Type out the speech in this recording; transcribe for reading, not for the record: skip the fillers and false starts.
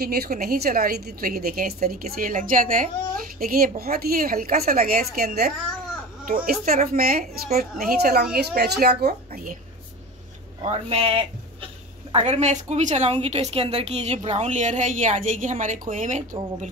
इसको नहीं चला रही थी, तो ये देखें इस तरीके से ये लग जाता है, लेकिन ये बहुत ही हल्का सा लगा है इसके अंदर। तो इस तरफ मैं इसको नहीं चलाऊंगी स्पैचुला को, आइए। और मैं अगर मैं इसको भी चलाऊंगी तो इसके अंदर की ये जो ब्राउन लेयर है ये आ जाएगी हमारे खोए में, तो वो बिल्कुल।